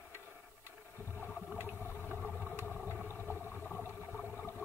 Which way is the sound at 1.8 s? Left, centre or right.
Left.